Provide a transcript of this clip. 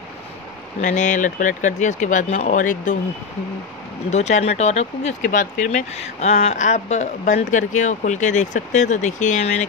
मैंने लट पलट कर दिया। उसके बाद मैं और एक दो चार मिनट और रखूँगी। उसके बाद फिर मैं आप बंद करके और खोल के देख सकते हैं। तो देखिए यहाँ मैंने।